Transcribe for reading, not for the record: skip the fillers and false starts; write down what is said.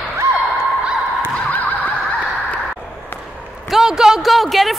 Go, go, go, get it.